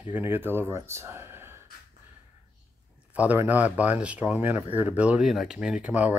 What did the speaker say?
You're going to get deliverance. Father, right now I bind the strong man of irritability and I command you to come out.